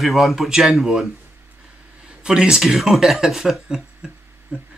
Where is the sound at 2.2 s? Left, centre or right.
Centre.